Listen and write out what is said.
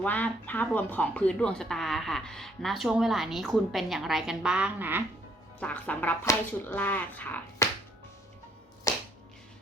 ว่าภาพรวมของพื้นดวงชะตาค่ะณช่วงเวลานี้คุณเป็นอย่างไรกันบ้างนะ จากสำหรับไพ่ชุดแรกค่ะ